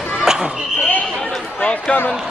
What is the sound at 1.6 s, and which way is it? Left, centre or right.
Basketball bounce, left.